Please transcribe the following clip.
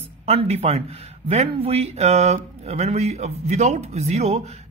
Undefined. When we without 0,